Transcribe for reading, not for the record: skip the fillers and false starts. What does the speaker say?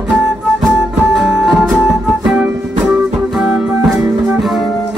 (no speech)